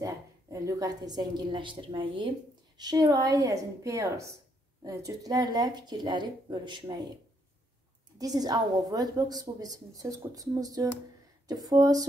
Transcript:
Lüğəti zənginləşdirməyi. Share ideas in pairs. Cütlərlə fikirləri bölüşməyi. This is our word box. Bu bizim söz qutumuzdur. The first